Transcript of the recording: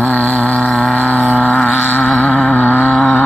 (no speech)